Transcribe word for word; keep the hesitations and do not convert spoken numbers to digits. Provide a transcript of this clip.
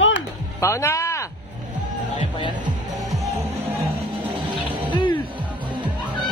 Pauna! Kaya pa yan.